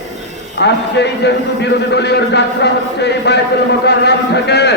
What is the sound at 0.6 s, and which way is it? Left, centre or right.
A man's voice, left.